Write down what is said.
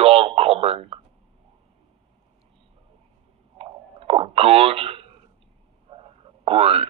Job coming. Good. Great.